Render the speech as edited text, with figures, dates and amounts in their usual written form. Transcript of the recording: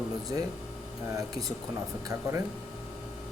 যে কিছুক্ষণ অপেক্ষা করেন।